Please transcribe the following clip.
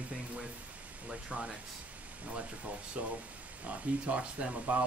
Anything with electronics and electrical. So he talks to them about.